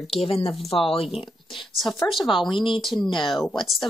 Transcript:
Given the volume. So first of all, we need to know what's the